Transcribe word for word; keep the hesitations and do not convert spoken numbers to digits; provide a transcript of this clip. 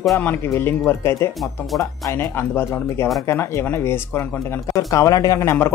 కూడా మనకి welding work అయితే మొత్తం కూడా ఆయన అందుబాటులో ఉంటుంది. మీకు ఎవరికైనా ఏమైనా వేసుకోవాలనుకుంటే కనుక కావాలంటే కనుక నెంబర్.